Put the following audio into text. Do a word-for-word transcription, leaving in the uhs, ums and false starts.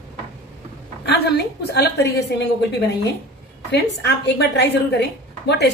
आज हमने कुछ अलग तरीके से मैंगो कुल्फी बनाई है। फ्रेंड्स, आप एक बार ट्राई जरूर करें, बहुत टेस्टी।